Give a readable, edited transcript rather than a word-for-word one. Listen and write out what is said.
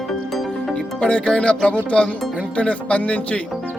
ఇప్పటికైనా ప్రభుత్వం వెంటనే స్పందించి.